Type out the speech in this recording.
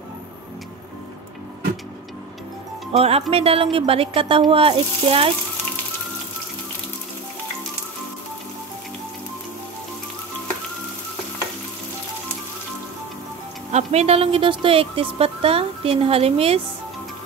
और अब मैं डालूंगी बारीक कटा हुआ एक प्याज। अब मैं डालूंगी दोस्तों एक तेज़पत्ता, 3 हरी मिर्च।